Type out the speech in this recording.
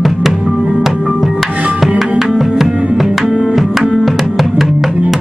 (no speech)